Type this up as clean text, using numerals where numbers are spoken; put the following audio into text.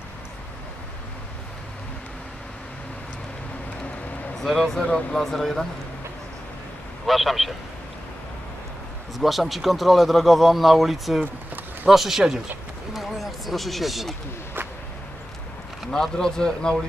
00 dla 01. Zgłaszam się. Zgłaszam Ci kontrolę drogową na ulicy. Proszę siedzieć. Proszę siedzieć. Na drodze, na ulicy.